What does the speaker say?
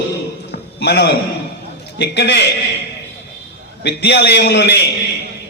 మనం ఇక్కడే విద్యాలయంలోనే.